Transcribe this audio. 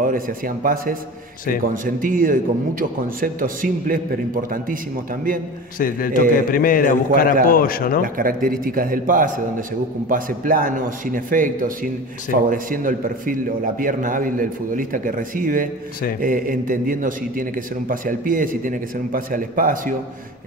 Se hacían pases con sentido y con muchos conceptos simples, pero importantísimos también. Sí, del toque de primera, buscar apoyo, ¿no? Las características del pase, donde se busca un pase plano, sin efectos, favoreciendo el perfil o la pierna hábil del futbolista que recibe, entendiendo si tiene que ser un pase al pie, si tiene que ser un pase al espacio.